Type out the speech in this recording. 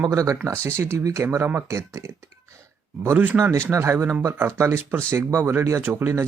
સમગ્ર ઘટના સીસીટીવી કેમેરામાં કેદ થઈ હતી. ભરૂચના national highway number 48 પર સેગબા વરડિયા ચોકડી નજીક.